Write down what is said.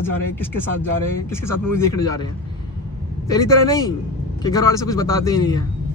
जा रहे हैं, किसके साथ जा रहे हैं, किसके साथ मूवी देखने जा रहे हैं। तेरी तरह नहीं कि घर वाले से कुछ बताते ही नहीं है।